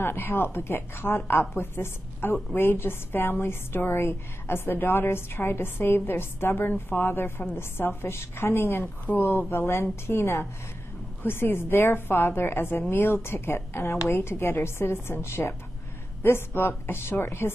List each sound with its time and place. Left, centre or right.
0.0 s a woman's voice: left